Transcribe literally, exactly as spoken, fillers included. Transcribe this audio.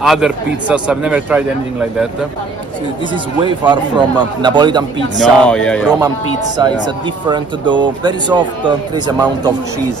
Other pizzas, I've never tried anything like that. See, this is way far from uh, Neapolitan pizza, No, yeah, yeah. Roman pizza. It's a different dough, very soft, uh, crazy amount of cheese.